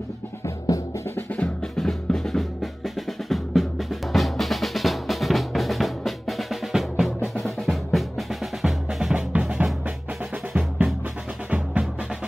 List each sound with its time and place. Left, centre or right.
0.7 s drum: left
1.1 s music: left
1.8 s drum: centre
7.3 s music: centre
9.3 s drum: centre
10.5 s music: centre